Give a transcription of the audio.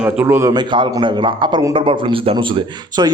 துள்ளுவதுமே கால் கொண்டாங்கலாம். அப்புறம் உண்டர்பார் films தனுஷுது. So.